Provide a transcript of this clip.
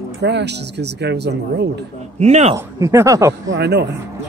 Crashed is because the guy was on the road. No, no. Well, I know.